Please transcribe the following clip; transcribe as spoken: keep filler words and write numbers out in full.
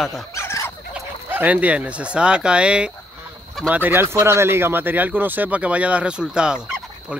¿Me entiendes? Se saca eh, material fuera de liga, material que uno sepa que vaya a dar resultados.